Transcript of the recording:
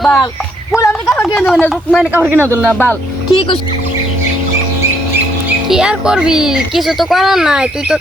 বাল বললাম যে কাপড় কিনে দেবো না, মানে কাপড় কিনে দিল না বাল। কি কইস? কি আর করবি, কিছু তো করার নাই, তুই তো।